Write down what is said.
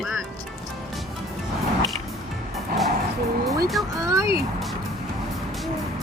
มาก โอ้ยเจ้าเอ้ย